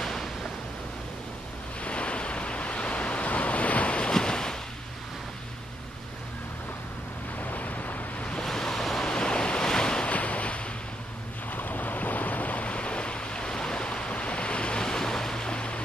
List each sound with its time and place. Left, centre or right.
0.0 s a sound: centre
1.8 s waves: left
4.1 s waves: centre
7.3 s waves: left
8.5 s waves: centre
9.0 s waves: left
10.1 s waves: left
11.5 s waves: left